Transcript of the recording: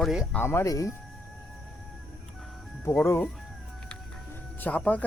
পরে আমার এই বড় চাপা।